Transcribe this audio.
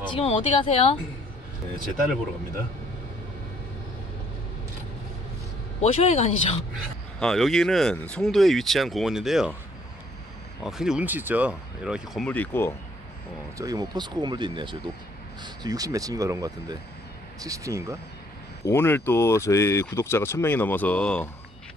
지금 어디 가세요? 네, 제 딸을 보러 갑니다. 워쇼회관이죠. 아, 여기는 송도에 위치한 공원인데요. 굉장히 운치 있죠. 이렇게 건물도 있고, 저기 뭐 포스코 건물도 있네요. 저기 60 몇 층인가 그런 것 같은데 70층인가? 오늘 또 저희 구독자가 1000명이 넘어서.